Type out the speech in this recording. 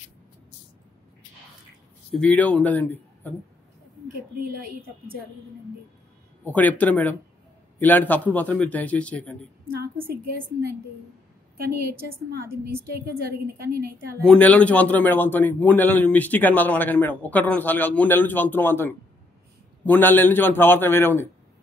ఈ వీడియో ఉండదండి. ఇంకెప్పుడు ఇలా ఈ తప్పు జరగదులండి. ఒకటి చెప్తున్నా మేడం, ఇలాంటి తప్పులు మాత్రం మీరు దయచేసి చేయకండి. నాకు సిగ్గేస్తుందండి, కానీ ఏం చేస్తామా, అది మిస్టేక్ జరిగింది. కానీ నేనైతే అలా 3 నెలల నుంచి వంతున్నాం మేడం అంతని. 3 నెలల నుంచి మిస్టేక్ అని మాత్రం అడగండి మేడం. 1-2 సార్లు కాదు, 3 నెలల నుంచి వంతున్నాం అంతని. 3-4 నెలల నుంచి మన ప్రవర్తన వేరే ఉంది.